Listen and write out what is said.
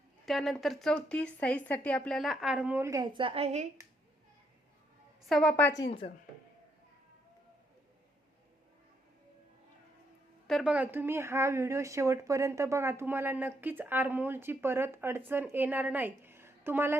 त्यानंतर 34 साईजसाठी आपल्याला आर्महोल घ्यायचा आहे 5.25 इंच. तर बघा, तुम्ही हा व्हिडिओ शेवटपर्यंत बघा, तुम्हाला नक्कीच आर्महोलची परत अडचण येणार नाही. तुम्हाला.